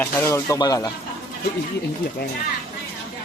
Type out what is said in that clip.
ให้เราตรงไปก่อนเหรอ เฮ้ยอีกอันนี้อยากได้ไง